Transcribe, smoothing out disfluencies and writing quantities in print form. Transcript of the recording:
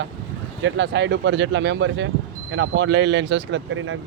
જેટલા સાઈડ ઉપર જેટલા મેમ્બર છે એના ફોન લઈ લઈને સબસ્ક્રાઈબ કરી નાખજો.